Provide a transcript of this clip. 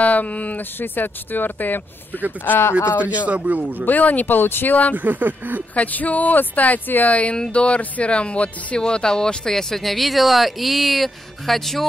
64-е. Так это в 3 часа было уже. Было, не получила. Хочу стать эндорсером вот всего того, что я сегодня видела. И хочу.